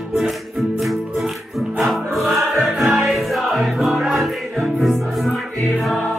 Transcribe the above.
आफ्नो आदरलाई जय बढादिन क्रिसमस फर्केर।